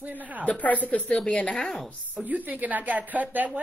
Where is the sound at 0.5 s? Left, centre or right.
Left.